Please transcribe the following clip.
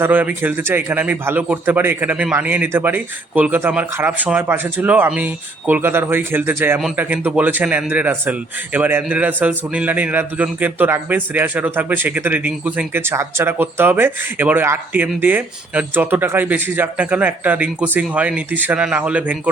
হয়ে আমি খেলতে চাই, এখানে আমি ভালো করতে পারি, এখানে আমি মানিয়ে নিতে পারি। কলকাতা আমার খারাপ সময় পাশে ছিল, আমি কলকাতার হয়েই খেলতে চাই, এমনটা কিন্তু বলেছেন অ্যান্দ্রে রাসেল। এবার অ্যান্দ্রে রাসেল, সুনীল নারিন এরা দুজনকে তো রাখবে, শ্রেয়াস আয়ারও থাকবে। সেক্ষেত্রে রিঙ্কু সিংকে হাতছাড়া করতে হবে। এবার ওই 8 টিএম দিয়ে যত টাকাই বেশি যাক না কেন একটা রিঙ্কু সিং হয়, নীতিশ রানা, না হলে ভেঙ্কট।